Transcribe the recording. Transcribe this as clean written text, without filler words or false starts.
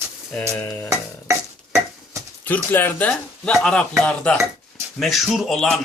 Türklerde ve Araplarda meşhur olan.